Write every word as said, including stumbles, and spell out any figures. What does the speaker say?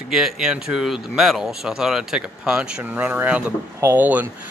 To get into the metal, so I thought I'd take a punch and run around the hole and